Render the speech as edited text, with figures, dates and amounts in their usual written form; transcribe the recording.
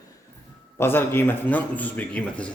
Bazar qiymətindən ucuz bir qiymətə.